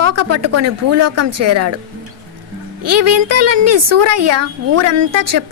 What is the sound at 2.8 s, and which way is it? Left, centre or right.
A woman's voice, right.